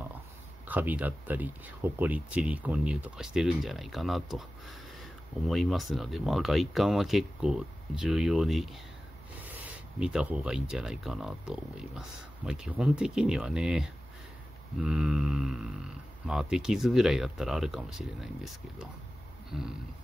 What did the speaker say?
カビだったり、ホコリ、チリ混入とかしてるんじゃないかなと思いますので、まあ外観は結構重要に見た方がいいんじゃないかなと思います。まあ基本的にはね、まあ当て傷ぐらいだったらあるかもしれないんですけど、